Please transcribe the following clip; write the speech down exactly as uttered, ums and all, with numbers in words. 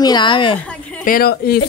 Mira, ve. Pero, y